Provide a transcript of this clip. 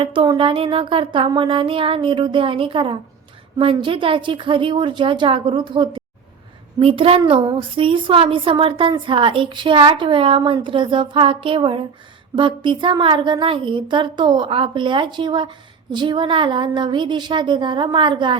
तोंडाने न करता मनाने आणि हृदयाने करा, म्हणजे त्याची खरी ऊर्जा जागृत होते. मित्रांनो, श्री स्वामी समर्थांचा 108 वेळा मंत्र जप हा केवळ भक्तीचा मार्ग नाही, तर तो आपल्या जीवनाला नवी दिशा देणारा मार्ग आहे.